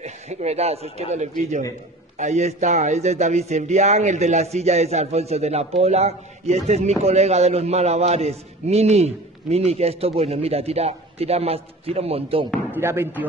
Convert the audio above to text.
Verás, es que no le pillo. Ahí está, ese es David Cebrián, el de la silla es Alfonso de la Pola, y este es mi colega de los malabares, Mini, Mini, que esto bueno, mira, tira, tira más, tira un montón, tira 28.